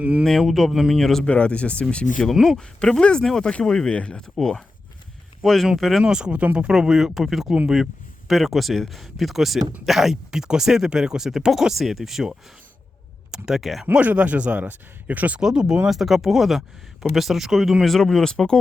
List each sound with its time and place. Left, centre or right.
0.0 s speech: right
0.3 s speech: centre
1.2 s speech: left
2.4 s speech: centre
4.4 s speech: centre
6.0 s speech: centre
6.3 s speech: right
6.7 s speech: centre
13.9 s speech: right
15.4 s speech: centre
17.9 s speech: centre